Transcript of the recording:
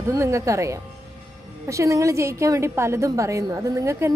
അതും നിങ്ങൾക്കറിയാം. പക്ഷെ നിങ്ങൾ ജയിക്കാൻ വേണ്ടി പലതും പറയുന്നു. അത് നിങ്ങൾക്ക് തന്നെ.